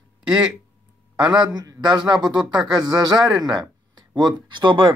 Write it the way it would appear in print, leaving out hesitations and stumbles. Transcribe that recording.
И она должна быть вот такая зажарена, вот, чтобы.